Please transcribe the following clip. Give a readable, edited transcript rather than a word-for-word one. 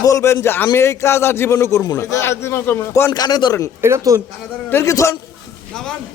বলবেন যে আমি এই কাজ আর জীবনে করবো না। কোন কানে ধরেন, এটা থন, কি থন।